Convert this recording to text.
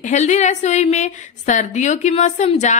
Healthy रसोई में सर्दियों की मौसम जा।